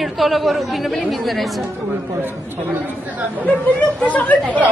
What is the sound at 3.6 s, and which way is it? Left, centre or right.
Speech, centre.